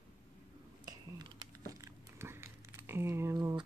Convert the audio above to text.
Okay. And we'll